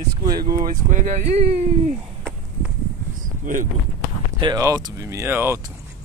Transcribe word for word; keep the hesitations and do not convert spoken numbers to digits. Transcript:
Escorregou, escorrega. Ih! Escorregou. É alto, Biminho, é alto.